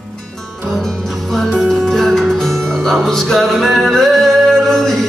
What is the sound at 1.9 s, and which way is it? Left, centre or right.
Music, centre.